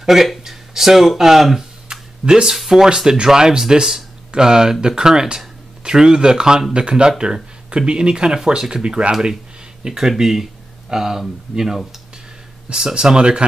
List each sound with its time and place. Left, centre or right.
0.0 s speech: centre
2.5 s speech: centre
2.8 s speech: centre
9.8 s speech: centre